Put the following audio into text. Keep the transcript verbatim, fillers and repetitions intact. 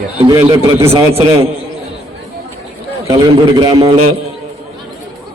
ఎందుకంటే ప్రతి సంవత్సరం కలగంపూడి గ్రామంలో.